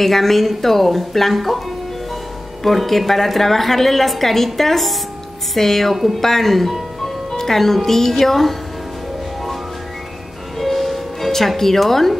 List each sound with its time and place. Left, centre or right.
0.0 s a woman's voice: centre
2.6 s a woman's voice: centre
10.6 s music: centre